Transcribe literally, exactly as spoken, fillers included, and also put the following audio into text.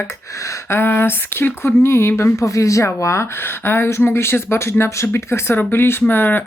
E, Z kilku dni bym powiedziała. E, Już mogliście zobaczyć na przebitkach, co robiliśmy.